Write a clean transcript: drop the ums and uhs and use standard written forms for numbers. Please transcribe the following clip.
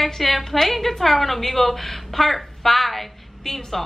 Playing guitar on Omegle part 5 theme song.